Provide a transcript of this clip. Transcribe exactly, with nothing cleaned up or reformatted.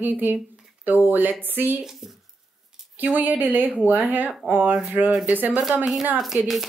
थी। तो let's see क्यों ये डिले हुआ है और दिसंबर का महीना आपके लिए।